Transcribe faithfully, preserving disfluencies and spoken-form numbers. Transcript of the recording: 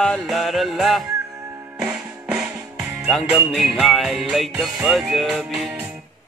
La la la, ꯆꯥꯡꯗꯝꯅꯤꯡꯉꯥꯏ ꯂꯩꯇ ꯐꯖꯕꯤ꯫